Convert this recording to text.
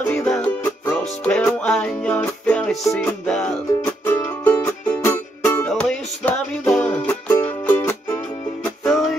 Navidad, próspero año y felicidad. Feliz Navidad. Feliz.